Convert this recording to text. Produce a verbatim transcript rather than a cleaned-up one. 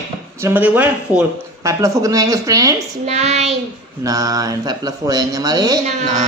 Number दिया हुआ है four. Five plus four कितने आएंगे students? Nine. Nine. Five plus four आएंगे हमारे।